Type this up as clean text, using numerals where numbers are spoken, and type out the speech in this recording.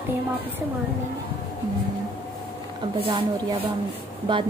हम आप से मांग लेंगे। अब अजान हो रही है, अब हम बाद।